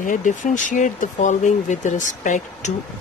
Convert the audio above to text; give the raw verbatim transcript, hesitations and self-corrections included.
है differentiate the following with respect to।